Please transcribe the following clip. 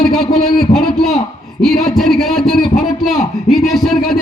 ఆ కులానికి పడట్లా, ఈ రాజ్యానికి ఆ రాజ్యానికి పడట్లా, ఈ దేశానికి ఆ.